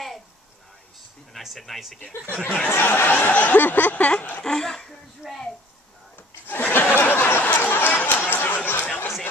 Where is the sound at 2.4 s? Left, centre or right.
Left.